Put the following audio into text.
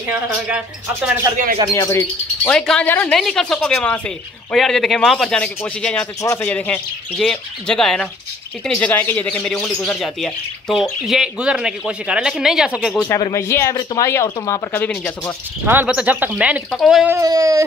अब तो मैंने सर्दियों में करनी है ब्रीड। ओए कहाँ जा रहे हो, नहीं निकल सकोगे वहाँ से। और यार ये देखें वहाँ पर जाने की कोशिश है, यहाँ से थोड़ा सा ये देखें ये जगह है ना, इतनी जगह है कि ये देखें मेरी उंगली गुजर जाती है, तो ये गुजरने की कोशिश कर रहा है लेकिन नहीं जा सकोगे उस एवरी में। ये एवरी तुम्हारी है और तुम वहाँ पर कभी भी नहीं जा सकोगे। हाँ अलबत्ता जब तक मैं नहीं।